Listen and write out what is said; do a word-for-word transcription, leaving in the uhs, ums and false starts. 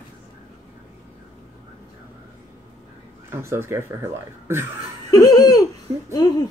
I'm so scared for her life.